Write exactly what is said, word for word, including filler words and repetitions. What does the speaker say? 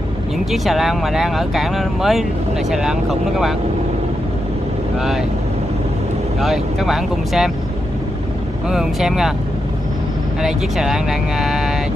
Những chiếc xà lan mà đang ở cảng nó mới là xà lan khủng đó các bạn. Rồi, rồi các bạn cùng xem, mọi người cùng xem nha. Ở đây chiếc xà lan đang.